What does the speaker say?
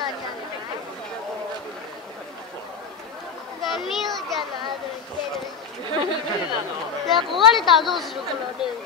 ね、ミューじゃない。ね、壊れたらどうするこのレ。